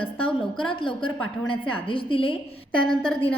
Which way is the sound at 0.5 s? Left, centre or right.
Left.